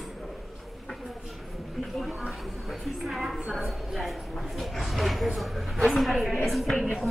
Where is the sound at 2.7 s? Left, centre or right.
Centre.